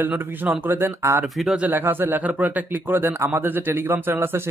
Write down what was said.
Bell notification on করে দেন। আর video যে লেখা আছে লেখার পর একটা ক্লিক করে দেন। আমাদের যে টেলিগ্রাম চ্যানেল আছে।